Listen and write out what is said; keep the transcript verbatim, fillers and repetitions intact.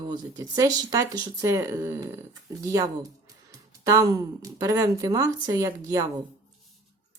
Возите. Це вважайте, що це е, дьявол. Там перевернутий маг — це як дьявол.